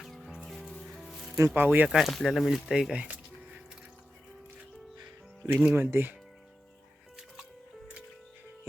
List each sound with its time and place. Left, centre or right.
0.0 s music: centre
1.5 s speech: right
1.9 s speech: centre
2.9 s music: right
5.5 s speech: right